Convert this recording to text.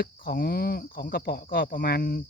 ของกระเปาะก็ประมาณ